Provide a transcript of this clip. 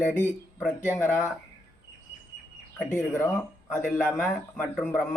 அடி பிரத்யங்கரா கட்டியிருக்கிறோம். அது இல்லாமல் மற்றும் பிரம்ம.